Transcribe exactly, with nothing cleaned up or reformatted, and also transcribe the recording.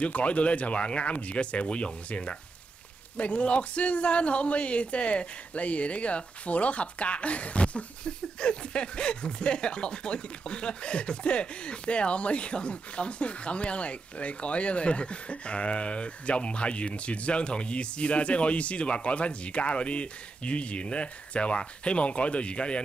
要改到咧就話啱而家社會用先得。名落孫山可唔可以即係例如呢個符碌合格，即係即係可唔可以咁咧？即係即係可唔可以咁咁咁樣嚟嚟改咗佢咧？誒、又唔係完全相同意思啦，即係我意思就話改翻而家嗰啲語言咧，就係話希望改到而家啲人。